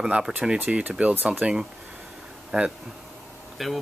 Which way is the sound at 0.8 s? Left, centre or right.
Right.